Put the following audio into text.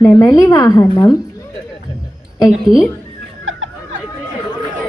నెమలి వాహనం ఎక్కి.